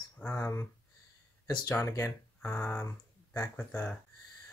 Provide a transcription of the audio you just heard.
It's John again. Back with a